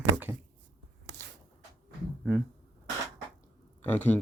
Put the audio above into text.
이렇게. 아, 그러니까.